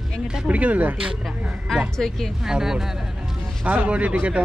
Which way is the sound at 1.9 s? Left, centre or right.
Centre.